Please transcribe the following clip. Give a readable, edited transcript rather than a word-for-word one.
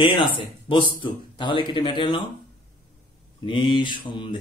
Pen আছে, বস্তু, তাহলে কি এটা ম্যাটেরিয়াল নাউন? নিঃসন্দেহে।